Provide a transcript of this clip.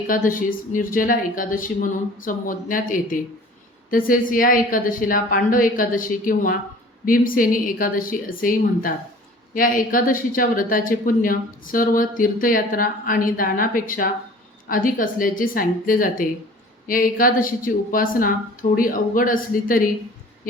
एकादशीस निर्जला एकादशी म्हणून संबोधण्यात येते. तसेच या एकादशीला पांडव एकादशी किंवा भीमसेनी एकादशी असेही म्हणतात. या एकादशीच्या व्रताचे पुण्य सर्व तीर्थयात्रा आणि दानापेक्षा अधिक असल्याचे सांगितले जाते. या एकादशीची उपासना थोडी अवघड असली तरी.